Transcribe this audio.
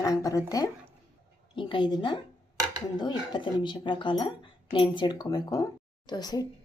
ಚೆನ್ನಾಗಿ ಬರುತ್ತೆ. ಈಗ ಇದನ್ನು ಒಂದು 20 ನಿಮಿಷಗಳ ಕಾಲ ನೆನೆಸಿಡ್ಕೋಬೇಕು. ದೋಸೆ.